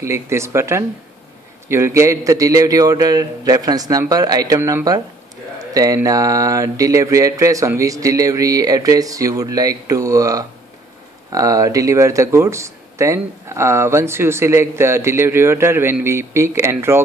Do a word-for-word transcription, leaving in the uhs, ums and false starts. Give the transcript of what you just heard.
Click this button. You will get the delivery order, reference number, item number, then uh, delivery address, on which delivery address you would like to uh, uh, deliver the goods. Then uh, once you select the delivery order, when we pick and drop.